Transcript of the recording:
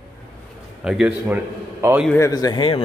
I guess when all you have is a hammer.